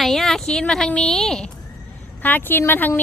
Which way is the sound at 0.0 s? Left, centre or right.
Centre.